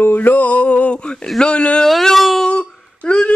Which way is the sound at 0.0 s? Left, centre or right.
Left.